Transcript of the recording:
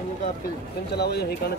का पिन चलाओ यही।